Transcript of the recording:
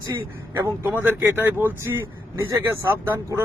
এবং তোমাদেরকে এটাই বলছি, নিজেকে সাবধান করে।